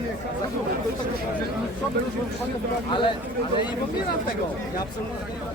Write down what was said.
Ale ja nie popieram tego. Ja absolutnie.